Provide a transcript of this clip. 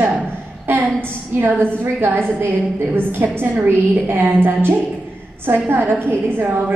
And, you know, the three guys that they had, it was Kiptyn, Reed, and Jake. So I thought, okay, these are all